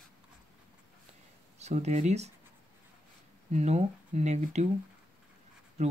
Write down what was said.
So there is no negative root.